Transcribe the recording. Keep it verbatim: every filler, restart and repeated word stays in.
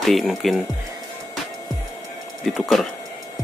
Nanti mungkin ditukar.